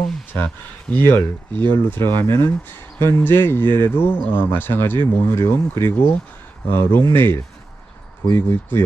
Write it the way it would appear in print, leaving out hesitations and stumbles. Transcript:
자, 2열로 들어가면은 현재 2열에도 마찬가지 모노륨 그리고 롱레일 보이고 있고요.